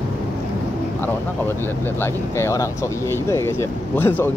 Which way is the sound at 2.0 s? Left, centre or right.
Centre.